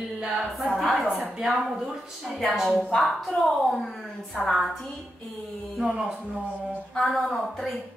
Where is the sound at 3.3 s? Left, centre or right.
Centre.